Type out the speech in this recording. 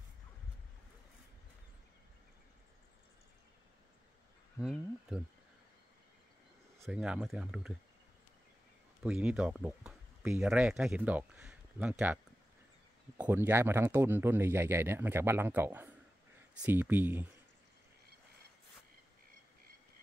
สวยงามมากเลยมาดูเลย ปีนี้ดอกดกปีแรกก็เห็นดอกหลังจาก ขนย้ายมาทั้งต้นใหญ่ๆเนี่ยมาจากบ้านหลังเก่า4 ปี